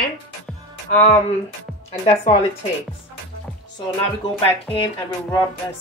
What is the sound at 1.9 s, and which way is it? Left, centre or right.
Speech, left.